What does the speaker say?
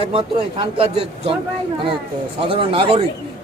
একমাত্র এখানকার যে মানে সাধারণ নাগরিক।